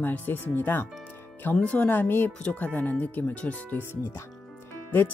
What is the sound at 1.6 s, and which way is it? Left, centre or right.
Speech, centre.